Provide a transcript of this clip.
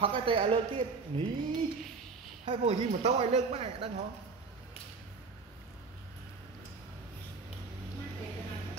ផឹកឲ្យទេឲ្យលើកទៀតនេះហើយពួកយីម៉ូតូឲ្យលើកបានដឹងហ៎។